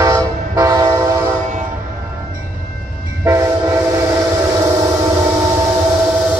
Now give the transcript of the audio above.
(no speech)